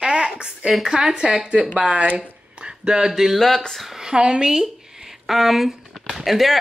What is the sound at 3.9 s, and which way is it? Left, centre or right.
Speech, centre.